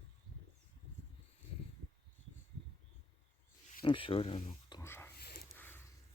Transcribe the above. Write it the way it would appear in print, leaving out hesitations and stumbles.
Ну все, рядок тоже.